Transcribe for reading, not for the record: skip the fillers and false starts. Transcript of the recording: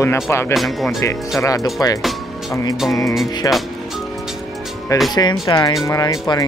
Napaaga ng konti, sarado pa eh ang ibang shop. At the same time, marami pa rin.